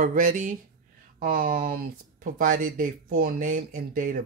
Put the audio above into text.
Already provided their full name and date of